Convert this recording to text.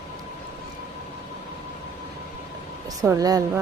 ಸೊಳ್ಳೆ ಅಲ್ವಾ?